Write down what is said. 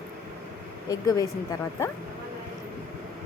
Egg వేసిన తర్వాత.